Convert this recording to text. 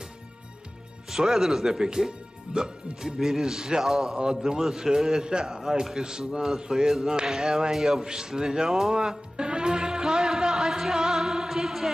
Soyadınız ne peki? Birisi adımı söylese arkasından soyadını hemen yapıştıracağım ama... Karda açan çiçek.